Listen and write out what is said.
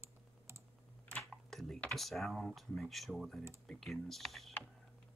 Delete the sound, make sure that it begins.